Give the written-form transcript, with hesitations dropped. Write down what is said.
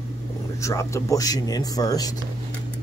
I'm going to drop the bushing in first.